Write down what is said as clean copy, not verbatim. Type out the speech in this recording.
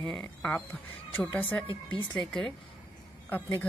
हैं। आप छोटा सा एक पीस लेकर अपने घर।